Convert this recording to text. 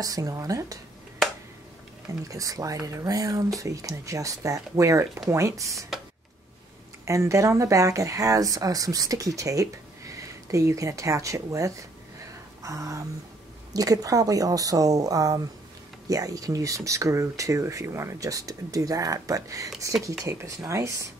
Pressing on it, and you can slide it around so you can adjust that where it points. And then on the back it has some sticky tape that you can attach it with. You could probably also, yeah, you can use some screw too if you want to just do that, but sticky tape is nice.